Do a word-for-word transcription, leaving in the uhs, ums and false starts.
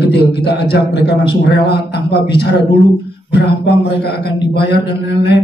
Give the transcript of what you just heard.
Ketika kita ajak, mereka langsung rela tanpa bicara dulu berapa mereka akan dibayar dan lain-lain.